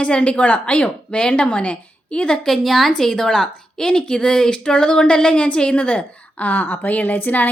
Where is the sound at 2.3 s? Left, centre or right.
Centre; by 7.4 s left.